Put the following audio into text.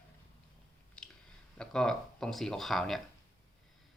แล้วก็ตรงสีขาวๆเนี่ย